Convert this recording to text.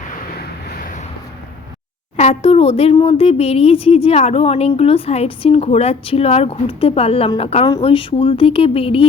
এত রোদের মধ্যে বেরিয়েছি যে আরও অনেকগুলো সাইট সিন ঘোরার ছিল, আর ঘুরতে পারলাম না, কারণ ওই স্কুল থেকে বেরিয়ে।